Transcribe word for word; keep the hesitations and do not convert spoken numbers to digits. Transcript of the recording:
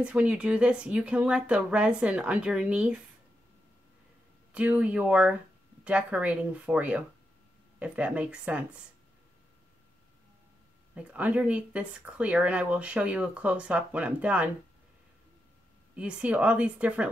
When you do this, you can let the resin underneath do your decorating for you, if that makes sense. Like underneath this clear, and I will show you a close-up when I'm done, you see all these different